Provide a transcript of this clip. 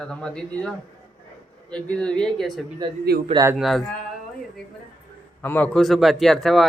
તમારા દીદી જો, એક દીદી વી ગયા છે, બીજા દીદી ઉપડે આજના આજ. અમારા ખુશુબા તૈયાર થવા.